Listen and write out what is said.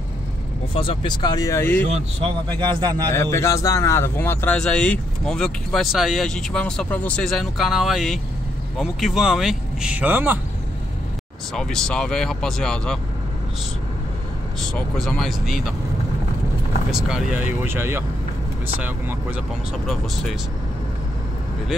Vamos fazer uma pescaria aí. Junto, só vai pegar as danadas hoje. Pegar as danadas. Vamos atrás aí. Vamos ver o que que vai sair. A gente vai mostrar pra vocês aí no canal aí, hein? Vamos que vamos, hein? Chama! Salve, salve aí, rapaziada. Só coisa mais linda. Pescaria aí hoje aí, ó. Vou ver se sai alguma coisa pra mostrar pra vocês. Beleza?